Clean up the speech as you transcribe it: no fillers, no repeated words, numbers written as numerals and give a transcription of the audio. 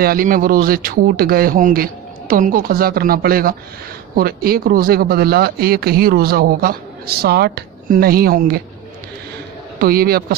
में वो रोज़े छूट गए होंगे तो उनको क़ज़ा करना पड़ेगा और एक रोज़े का बदला एक ही रोज़ा होगा, 60 नहीं होंगे। तो ये भी आपका।